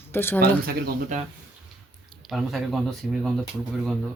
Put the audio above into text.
তো চলো। পালং শাকের গন্ধটা, পালং শাকের গন্ধ, সিমের গন্ধ, ফুলকপির গন্ধ।